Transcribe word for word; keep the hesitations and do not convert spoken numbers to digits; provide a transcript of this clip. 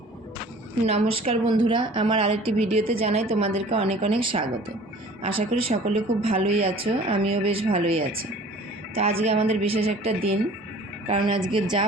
নমস্কার বন্ধুরা, আমার আরেকটি ভিডিওতে জানাই তোমাদেরকে অনেক অনেক স্বাগত। আশা করি সকলে খুব ভালোই আছো, আমিও বেশ ভালোই আছি। তো আজকে আমাদের বিশেষ একটা দিন, কারণ আজকে যা।